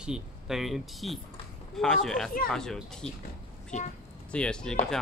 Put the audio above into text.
P 等于 T partial S partial T P，这也是一个非常。